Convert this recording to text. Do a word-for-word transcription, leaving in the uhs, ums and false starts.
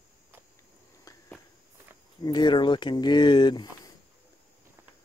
Get her looking good.